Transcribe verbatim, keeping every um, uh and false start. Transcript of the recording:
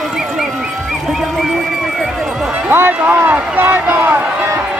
Posizioni. Vediamo l'ultimo intervento. Vai Bas, dai Bas!